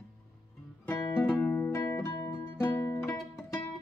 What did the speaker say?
(no speech)